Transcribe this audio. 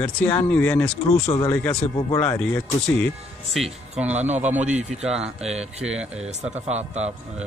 Diversi anni viene escluso dalle case popolari, è così? Sì, con la nuova modifica che è stata fatta.